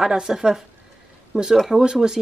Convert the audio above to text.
ጻዕዳ ሰፈፍ ምስኡ ሕውስውስ።